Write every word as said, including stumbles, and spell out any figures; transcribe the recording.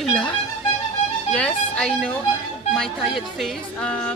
Yes, I know my tired face. Uh,